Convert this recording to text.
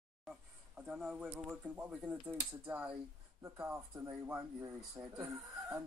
I don't know what we're going to do today. Look after me, won't you? He said. And